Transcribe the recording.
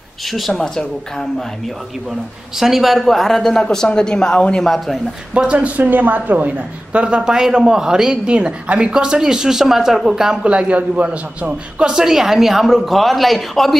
सुसमाचारको काममा हामी अघि बढौँ। शनिबारको आराधनाको सङ्गतिमा आउने मात्र होइन, वचन सुन्ने मात्र होइन, तर तपाईँ र म हरेक दिन हामी कसरी सुसमाचारको कामको लागि अघि बढ्न सक्छौँ, कसरी हामी हाम्रो घरलाई।